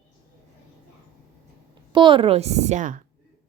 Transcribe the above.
Порося.